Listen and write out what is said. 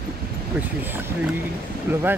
Which is the Levant.